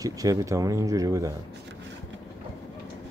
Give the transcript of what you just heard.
کبریتامون اینجوری بودن.